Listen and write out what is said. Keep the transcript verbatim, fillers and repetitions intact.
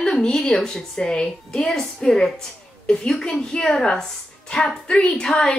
The medium should say, "Dear spirit, if you can hear us, tap three times.